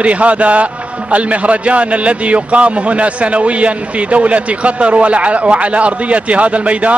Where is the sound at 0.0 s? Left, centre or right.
Right.